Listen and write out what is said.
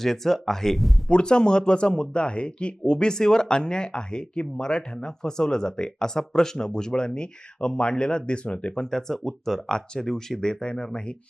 गरजेचं आहे. पुढचा महत्त्वाचा मुद्दा आहे की ओबीसीवर अन्याय आहे की मराठ्यांना फसवलं जाते, असा प्रश्न भुजबळांनी मांडलेला दिसून येतोय. पण त्याचं उत्तर आजच्या दिवशी देता येणार नाही.